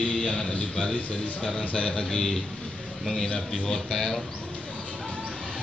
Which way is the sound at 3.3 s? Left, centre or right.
Left.